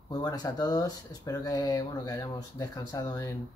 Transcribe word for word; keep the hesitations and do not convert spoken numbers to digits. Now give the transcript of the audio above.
Muy buenas a todos, espero que, bueno, que hayamos descansado en,